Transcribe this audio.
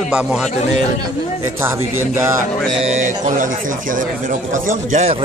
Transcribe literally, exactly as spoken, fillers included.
Vamos a tener estas viviendas eh, con la licencia de primera ocupación. Ya es.